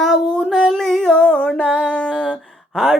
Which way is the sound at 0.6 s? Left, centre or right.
Centre.